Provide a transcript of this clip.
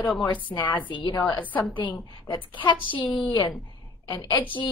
Little more snazzy, you know, something that's catchy and edgy.